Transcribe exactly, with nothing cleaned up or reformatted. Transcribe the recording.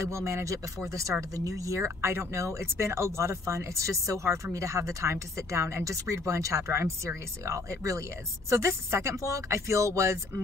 I will manage it before the start of the new year. I don't know. It's been a lot of fun. It's just so hard for me to have the time to sit down and just read one chapter. I'm serious, y'all. It really is. So this second vlog, I feel, was